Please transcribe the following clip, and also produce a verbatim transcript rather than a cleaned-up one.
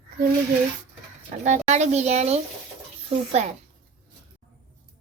Guys, biryani super.